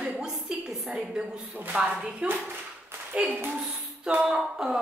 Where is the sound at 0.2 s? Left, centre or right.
Centre.